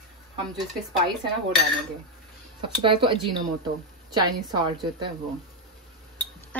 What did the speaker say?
हम जो इसके स्पाइस है ना वो डालेंगे। सबसे पहले तो Ajinomoto, Chinese salt जो होता है वो।